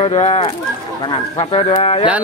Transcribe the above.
Dua, tangan. Satu, dua, ya.